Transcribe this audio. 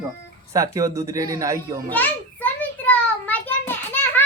સાથીઓ દૂધ રેડીને આવી ગયો અમારે. કેમ છો મિત્રો, મજામાં? અને.